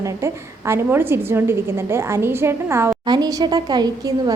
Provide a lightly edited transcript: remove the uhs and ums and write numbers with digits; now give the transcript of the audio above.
പറഞ്ഞിട്ട് അനുമോൾ ചിരിച്ചുകൊണ്ടിരിക്കുന്നുണ്ട്. അനീഷേട്ടാ കഴിക്കുമെന്ന്.